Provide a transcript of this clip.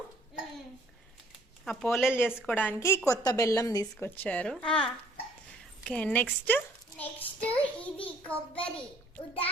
ఆ పోలేలు చేసుకోవడానికి కొత్త బెల్లం తీసుకొచ్చారు. Okay, next. Next ఇది కొబ్బరి.